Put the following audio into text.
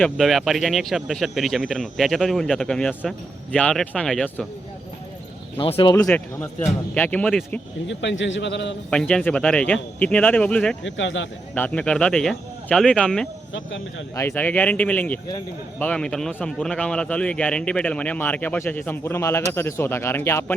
शब्द व्यापारीच्या आणि एक शब्द शेतकरीच्या मित्रांनो, त्याच्यातच होऊन जातं कमी जास्त. ज्या रेट सांगायचे असतो. नमस्ते बबलू सेठ. नमस्ते दादा. क्या कीमत है इसकी? इनकी 85 बता रहा दादा. 85 बता रहे हैं क्या? कितने दांत है बबलू सेठ? एक करदात है. दांत में करदात है क्या? चालू है काम में? सब काम में चालू. ऐसा क्या? गॅरंटी मिलेंगी? गारंटी मिले. बघा मित्रांनो, संपूर्ण कामाला चालू आहे, गॅरंटी भेटेल म्हणे. मार्क्या बशाची संपूर्ण मालक असतात ते स्वतः, कारण की आपण.